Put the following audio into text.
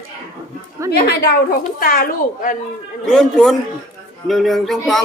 มัน เดี๋ยวให้เดาเถอะคุณตาลูกอัน 001122